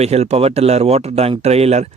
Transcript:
Power tiller, water tank, trailer.